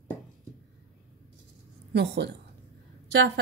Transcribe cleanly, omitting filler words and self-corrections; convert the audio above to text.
نخودمون. جعفر.